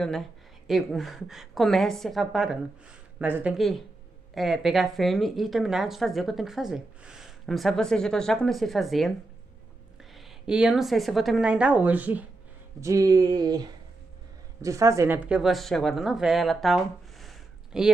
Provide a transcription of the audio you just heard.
Né? Eu começo e acabo parando. Mas eu tenho que pegar firme e terminar de fazer o que eu tenho que fazer. Vou mostrar pra vocês que eu já comecei a fazer. E eu não sei se eu vou terminar ainda hoje de fazer, né? Porque eu vou assistir agora a novela e tal. E